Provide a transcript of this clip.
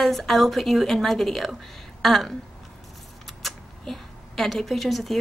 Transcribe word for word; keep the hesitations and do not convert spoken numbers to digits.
I will put you in my video. Um, yeah, and take pictures with you.